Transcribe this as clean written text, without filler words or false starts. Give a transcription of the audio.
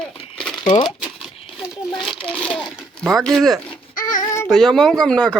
તો બાકી છે તો એમાં હું કામ નાખા?